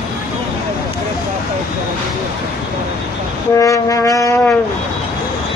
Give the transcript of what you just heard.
(no speech)